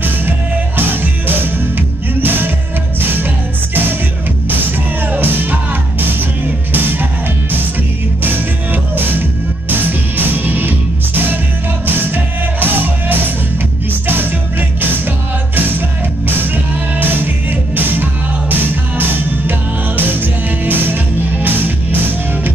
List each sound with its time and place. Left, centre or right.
0.7 s music: right
5.0 s music: right
8.9 s music: right
11.8 s music: right
15.5 s music: right